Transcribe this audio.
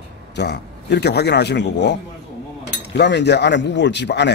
자, 이렇게 확인하시는 거고, 그 다음에 이제 안에 무브올 집 안에.